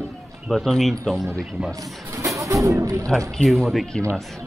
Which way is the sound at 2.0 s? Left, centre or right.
Right.